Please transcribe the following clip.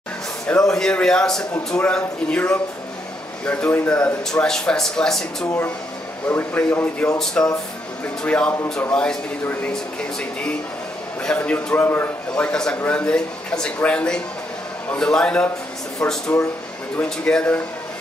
Hello, here we are, Sepultura in Europe. We are doing the Thrash Fest Classic Tour, where we play only the old stuff. We play three albums, Arise, Beneath the Remains, and Chaos AD. We have a new drummer, Eloy Casagrande, on the lineup. It's the first tour we're doing together.